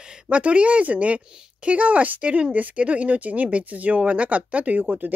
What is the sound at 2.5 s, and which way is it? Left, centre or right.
Speech, right.